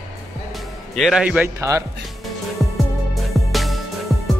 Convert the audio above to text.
ये रही भाई थार।